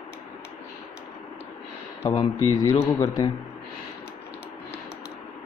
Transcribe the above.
अब हम P0 को करते हैं।